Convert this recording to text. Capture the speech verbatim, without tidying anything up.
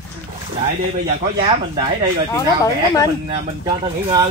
Đợi đi, bây giờ có giá mình để đây rồi chừng nào rẻ cái mình mình cho ta nghỉ ngơi.